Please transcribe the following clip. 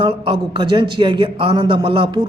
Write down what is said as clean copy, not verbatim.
ಹಾಗೂ ಖಜಾಂಚಿಯಾಗಿ ಆನಂದ ಮಲ್ಲಾಪುರ್.